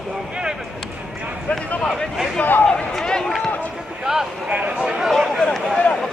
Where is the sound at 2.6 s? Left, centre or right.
Centre.